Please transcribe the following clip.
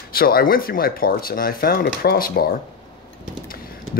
So I went through my parts and I found a crossbar.